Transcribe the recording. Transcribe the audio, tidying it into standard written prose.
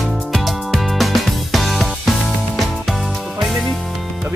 तो फाइनली अभी।